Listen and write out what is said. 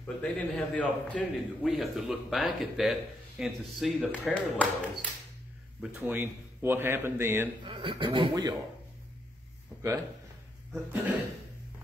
But they didn't have the opportunity that we have to look back at that and to see the parallels between what happened then and where we are. Okay?